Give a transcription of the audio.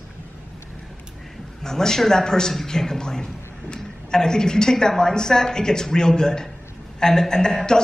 Unless you're that person, you can't complain. And I think if you take that mindset, it gets real good. And that does.